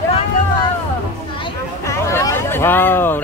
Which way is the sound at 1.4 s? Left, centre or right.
Centre.